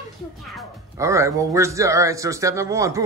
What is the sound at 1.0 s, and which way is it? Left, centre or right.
A man's voice, centre.